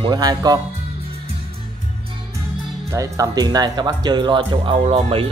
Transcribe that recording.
Mỗi hai con. Đấy, tầm tiền này các bác chơi loa châu Âu, loa Mỹ.